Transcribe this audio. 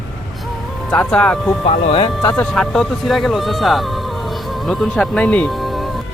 চাচা খুব ভালো। হ্যাঁ চাচা, শার্টটাও তো ছিঁড়া গেল চাচা, নতুন শার্ট নাই নি?